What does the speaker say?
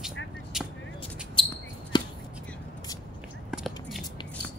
After she barely.